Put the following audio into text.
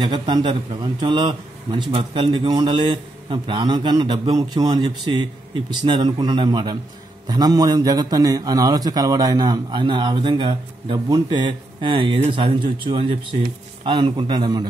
జగత్ అంటారు. ప్రపంచంలో మనిషి బ్రతకాలని దగ్గర ఉండాలి, ప్రాణం కన్నా డబ్బే ముఖ్యము అని చెప్పేసి ఈ పిసినారు అనుకుంటున్నాడు అనమాట. ధనం మూలం జగత్ అని ఆయన ఆలోచన కలవాడు ఆయన. ఆయన ఆ విధంగా డబ్బు ఉంటే ఏదైనా సాధించవచ్చు అని చెప్పేసి ఆయన అనుకుంటున్నాడు అనమాట.